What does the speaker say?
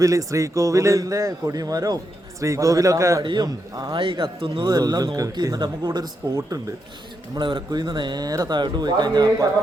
ശ്രീകോവിലിന്റെ കൊടിമരവും ശ്രീകോവിലൊക്കെ പടിയും ആയി കത്തുന്നതും എല്ലാം നോക്കി. എന്നിട്ട് നമുക്ക് ഇവിടെ ഒരു സ്പോട്ട് ഉണ്ട്. നമ്മളെ ഉരക്കുയിന്ന് നേരെ താഴോട്ട് പോയി കഴിഞ്ഞാൽ.